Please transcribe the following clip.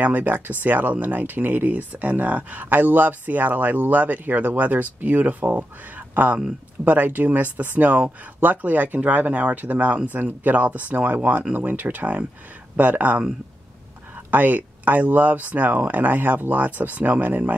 Family back to Seattle in the 1980s, and I love Seattle. I love it here. The weather's beautiful, but I do miss the snow. Luckily, I can drive an hour to the mountains and get all the snow I want in the wintertime. But I love snow, and I have lots of snowmen in my